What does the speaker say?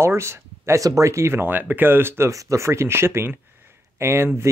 That's a break even on it because the freaking shipping and